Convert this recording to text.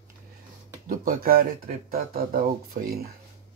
După care treptat adaug făină.